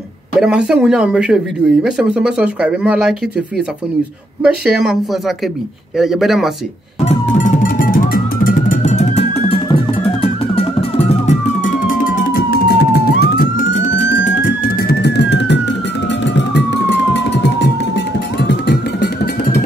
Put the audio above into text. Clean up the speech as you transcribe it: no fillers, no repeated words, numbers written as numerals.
Mɛda mo ase sɛ monya mo bɛhwɛ video yi. Mɛsɛ mo sɛ mobɛ subscribe, ma like to Free Asafo News. Mobɛhyɛ ma afoforɔ nsa aka bi. Yɛbɛda mo ase.